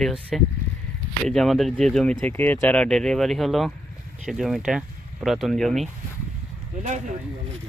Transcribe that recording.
হচ্ছে এই যে আমাদের যে জমি থেকে চারা ডেলিভারি হলো সে জমিটা পুরাতন জমি।